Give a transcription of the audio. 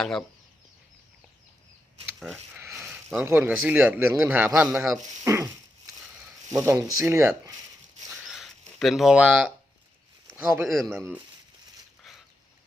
ครับ บางคนก็ซีเรียสเรื่องเงิน5,000นะครับ บ่ต้องซีเรียส เป็นเพราะว่า เฮาไปเอิ้นนั่น